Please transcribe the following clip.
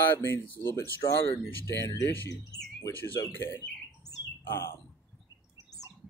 Means it's a little bit stronger than your standard issue, which is okay.